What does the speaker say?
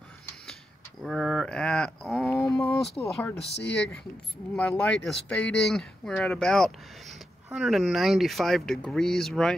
We're at almost, a little hard to see, my light is fading. We're at about 195 degrees right